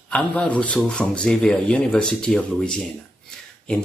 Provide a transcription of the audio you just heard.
I'm Val Rousseau from Xavier University of Louisiana. In